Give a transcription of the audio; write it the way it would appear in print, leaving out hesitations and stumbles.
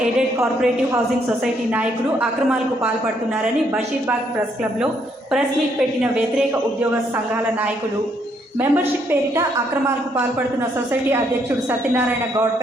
Aided cooperative housing society నాయకులు అక్రమాలకు పాల్పడుతున్నారని బషీర్బాగ్ ప్రెస్ క్లబ్లో ప్రెస్ మీట్ పెట్టిన వ్యతిరేక ఉద్యోగ సంఘాల నాయకులు. మెంబర్షిప్ పేరిట అక్రమాలకు పాల్పడుతున్న సొసైటీ అధ్యక్షుడు సత్యనారాయణ గౌడ్.